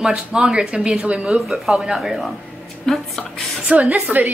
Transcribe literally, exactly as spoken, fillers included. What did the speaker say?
much longer it's gonna be until we move, but probably not very long. That sucks. So in this video,